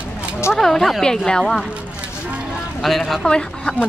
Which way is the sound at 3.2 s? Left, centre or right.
Centre.